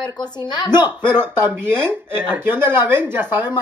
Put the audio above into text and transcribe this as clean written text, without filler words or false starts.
Cocinar. No, pero también, aquí donde la ven, ya saben.